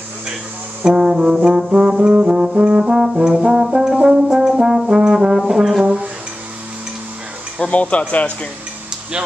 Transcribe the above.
We're multitasking. Yeah.